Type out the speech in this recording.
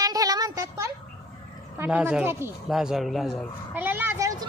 ह्याला म्हणतात पण पाठीमाग घ्या की. लाजाळू लाजाळू. त्याला लाजाळूच.